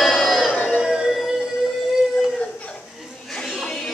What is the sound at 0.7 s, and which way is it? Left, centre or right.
Music, centre.